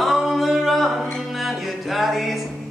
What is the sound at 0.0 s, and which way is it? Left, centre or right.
Music, centre.